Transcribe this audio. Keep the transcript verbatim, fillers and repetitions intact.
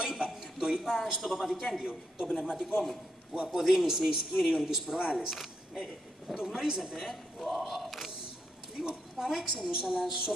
Είπα, το είπα στον Παπαβικέντιο, τον πνευματικό μου, που αποδήμησε εις Κύριον τις προάλλες. Ε, το γνωρίζετε, ε; Λίγο παράξενος, αλλά σοφός.